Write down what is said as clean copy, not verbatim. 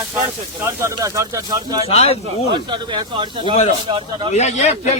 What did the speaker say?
67 રૂપિયા, 67, 67. સાહેબ, ભૂલ. 68 રૂપિયા, 168. ઉભા રહો. 68. એક.